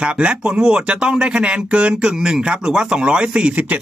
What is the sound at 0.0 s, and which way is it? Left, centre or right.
Speech, right.